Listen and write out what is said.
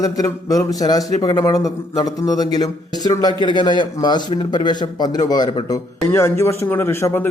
ത്തിനും വെറും ശരാശരി പ്രകടനമാണ് നടത്തുന്നതെങ്കിലും ടെസ്റ്റിലുണ്ടാക്കിയെടുക്കാനായ മാച്ച് വിന്നർ പരിവേഷം പന്തിന് ഉപകാരപ്പെട്ടു. കഴിഞ്ഞ 5 വർഷം കൊണ്ട് ഋഷഭ് പന്ത്.